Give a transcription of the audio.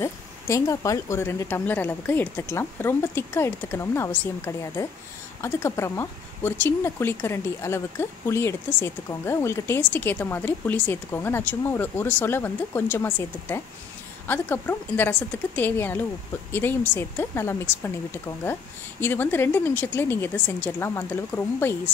தேங்காய் பால் ஒரு 2 டம்ளர் அளவுக்கு எடுத்துக்கலாம். ரொம்ப திக்காக எடுத்துக்கணும்னு அவசியம் கிடையாது. அதுக்கப்புறமா ஒரு சின்ன குழிக்கரண்டி அளவுக்கு புளி எடுத்து சேர்த்துக்கோங்க. உங்களுக்கு டேஸ்ட்டுக்கு ஏற்ற மாதிரி புளி சேர்த்துக்கோங்க. நான் சும்மா ஒரு சொலை வந்து கொஞ்சமாக சேர்த்துக்கிட்டேன். அதுக்கப்புறம் இந்த ரசத்துக்கு தேவையான அளவு உப்பு இதையும் சேர்த்து நல்லா மிக்ஸ் பண்ணி விட்டுக்கோங்க. இது வந்து 2 நிமிஷத்துலேயே நீங்கள் இதை செஞ்சிடலாம். அந்தளவுக்கு ரொம்ப ஈஸி.